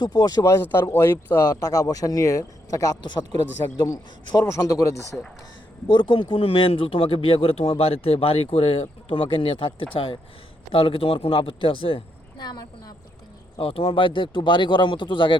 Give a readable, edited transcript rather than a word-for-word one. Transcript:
প্রবাসী ভাই আছে, তার ওয়াইফ টাকা পয়সা নিয়ে তাকে আত্মসাৎ করে দিছে, একদম সর্বশান্ত করে দিছে। ওরকম কোনো মেন যদি তোমাকে বিয়ে করে তোমার বাড়িতে বাড়ি করে তোমাকে নিয়ে থাকতে চায়, তাহলে কি তোমার কোনো আপত্তি আছে? না, আমার কোনো আপত্তি নেই। ও, তোমার বাড়িতে একটু বাড়ি করার মতো তো জায়গা।